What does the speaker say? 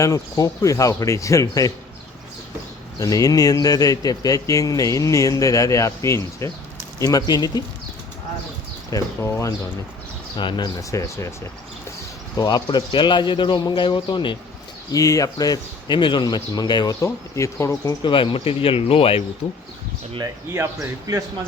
એનું ખોખું હાવ હળી ગયેલું અને એની અંદર તે પેકિંગ ને એની અંદર અરે આ પિન છે. એમાં પિન હતી તો વાંધો નહીં. હા, ના ના, છે છે છે. તો આપણે પહેલાં જે દડો મંગાવ્યો હતો ને એ આપણે એમેઝોનમાંથી મંગાવ્યો હતો. એ થોડુંક શું કહેવાય, મટીરિયલ લો આવ્યું હતું, એટલે એ આપણે રિપ્લેસમાં.